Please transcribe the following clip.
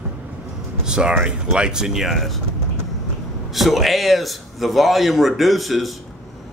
Sorry, lights in your eyes. So as the volume reduces,